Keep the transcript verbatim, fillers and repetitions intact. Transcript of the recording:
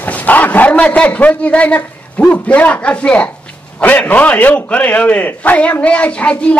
આ ઘરમાં કઈ ઠોકી જાય ને ભૂખ ભેળા કરશે. હવે નો એવું કરે હવે. પણ એમ નહીં, આ છાતી.